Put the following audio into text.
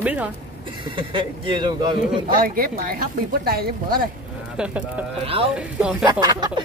Biết thôi. Chia rồi coi. Thôi ghép bài Happy Birthday với bữa đây. Ảo.